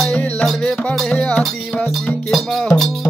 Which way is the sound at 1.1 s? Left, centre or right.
Left.